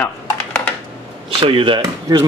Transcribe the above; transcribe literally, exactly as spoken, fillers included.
Now, show you that. Here's